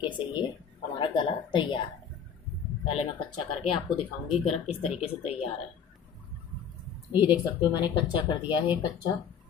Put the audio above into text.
से ये हमारा गला तैयार है। पहले मैं कच्चा करके आपको दिखाऊंगी गला किस तरीके से तैयार है। ये देख सकते हो मैंने कच्चा कर दिया है कच्चा।